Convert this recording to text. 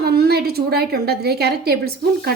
നന്നായിട്ട് ചൂടായിട്ടുണ്ട്. അതിലേക്ക് 1/2 ടേബിൾ സ്പൂൺ.